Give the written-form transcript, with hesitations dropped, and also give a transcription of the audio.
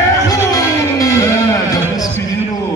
É, esse menino.